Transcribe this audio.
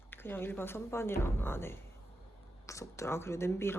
그냥 일반 선반이랑 안에 부속들, 아 그리고 냄비랑.